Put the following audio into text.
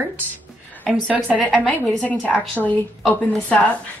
I'm so excited. I might wait a second to actually open this up.